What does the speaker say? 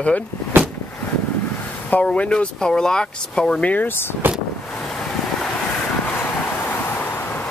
Hood. Power windows, power locks, power mirrors.